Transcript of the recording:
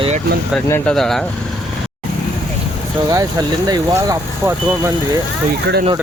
8 month pregnant ಅದಾಳ. So guys, ಅಲ್ಲಿಂದ ಇವಾಗ ಅಪ್ಪ ಹತ್ಕೊಂಡ್ ಬಂದ್ವಿ. ಸೊ ಈ ಕಡೆ ನೋಡ್ರಿ.